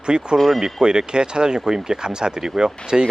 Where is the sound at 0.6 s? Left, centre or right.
Right.